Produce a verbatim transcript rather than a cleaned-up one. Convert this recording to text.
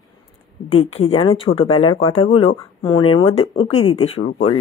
দেখে যেন ছোটবেলার কথাগুলো মনের মধ্যে উঁকি দিতে শুরু করল।